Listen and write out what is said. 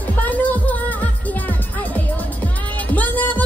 Paano ako aakyat? Ay, ayun. Mga